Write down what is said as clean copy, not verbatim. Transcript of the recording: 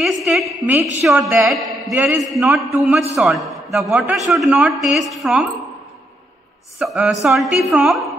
Taste it, make sure that there is not too much salt. The water should not taste from salty from